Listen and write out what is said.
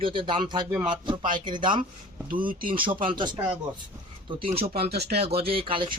ভিডিওতে দাম থাকবে মাত্র পাইকারি দাম 350 টাকা গজ। তো 350 টাকা গজে এই কালেকশন।